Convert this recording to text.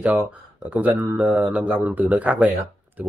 Cho công dân Nam Dong từ nơi khác về, từ.